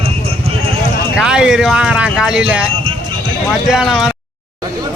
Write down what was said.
காய்கறி வாங்குறான் காலையில், மத்தியானம்.